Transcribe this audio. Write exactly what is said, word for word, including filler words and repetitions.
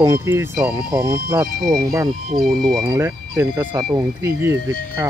องค์ที่สองของราชวงศ์บ้านภูหลวงและเป็นกษัตริย์องค์ที่ยี่สิบเก้า